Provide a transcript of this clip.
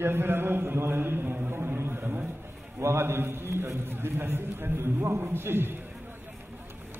Qui a fait la montre dans la nuit pendant longtemps, maintenant il fait la montre. Wara Delphi qui s'est déplacé près de Noirmoutier.